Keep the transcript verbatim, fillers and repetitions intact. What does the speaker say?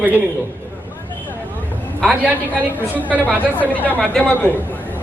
भगिनींनो, आज या ठिकाणी कृषी उत्पन्न बाजार समितीच्या माध्यमातून.